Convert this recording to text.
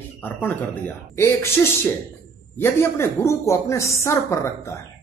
अर्पण कर दिया। एक शिष्य यदि अपने गुरु को अपने सर पर रखता है।